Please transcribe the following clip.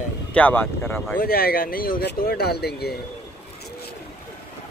क्या बात कर रहा भाई? हो जाएगा, नहीं होगा तो और डाल देंगे।